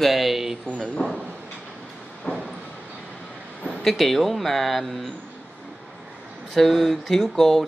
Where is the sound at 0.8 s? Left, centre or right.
Centre.